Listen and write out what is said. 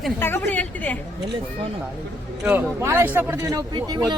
ತಗೊಬಿಡಿ ಹೇಳ್ತೀನಿ. ಬಹಳ ಇಷ್ಟಪಡ್ತೀವಿ ನಾವು PTV.